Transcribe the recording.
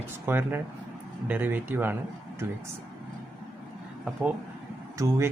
X സ്ക്വയറിന്റെ ഡെറിവേറ്റീവാണ് to X. അപ്പോൾ to.